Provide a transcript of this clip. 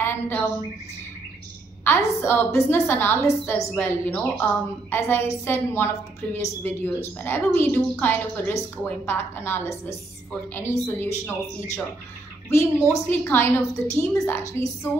And as a business analyst as well, you know, as I said in one of the previous videos, whenever we do kind of a risk or impact analysis for any solution or feature, we mostly kind of, the team is actually so